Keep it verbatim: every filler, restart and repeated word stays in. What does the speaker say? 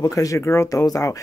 Because your girl throws out.